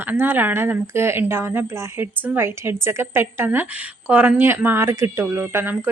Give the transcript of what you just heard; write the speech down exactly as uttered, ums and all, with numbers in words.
എന്നാലാണ് നമുക്ക് ഉണ്ടാവുന്ന ബ്ലാക്ക് ഹെഡ്സും വൈറ്റ് ഹെഡ്സൊക്കെ പെട്ടെന്ന് കുറഞ്ഞ് മാറി കിട്ടുള്ളൂ കേട്ടോ. നമുക്ക്.